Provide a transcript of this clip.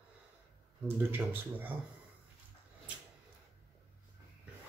الدوتشا مصلوحة.